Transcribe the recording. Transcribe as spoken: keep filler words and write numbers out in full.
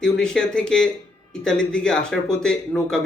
Tunisia থেকে ইতালির দিকে আসার পথে নৌকা।